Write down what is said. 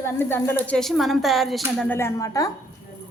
ఇవన్నీ దండలు వచ్చేసి మనం తయారు చేసిన దండలే అనమాట.